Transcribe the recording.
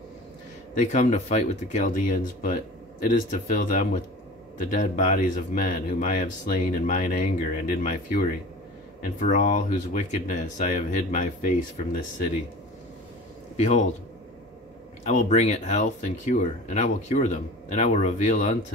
They come to fight with the Chaldeans, but it is to fill them with the dead bodies of men whom I have slain in mine anger and in my fury, and for all whose wickedness I have hid my face from this city. Behold, I will bring it health and cure, and I will cure them, and I will reveal unto